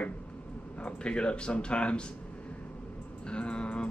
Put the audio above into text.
I'll pick it up sometimes.